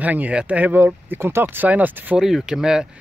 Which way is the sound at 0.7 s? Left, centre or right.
Right.